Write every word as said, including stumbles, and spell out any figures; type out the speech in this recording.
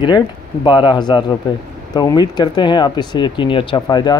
Grade बारह हज़ार रुपये। तो उम्मीद करते हैं आप इससे यकीनी अच्छा फ़ायदा।